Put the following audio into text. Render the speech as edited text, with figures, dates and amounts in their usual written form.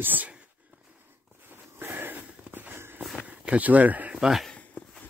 Catch you later. Bye.